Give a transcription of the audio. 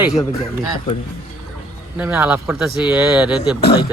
আমি আলাপ করতেছি, এ রে।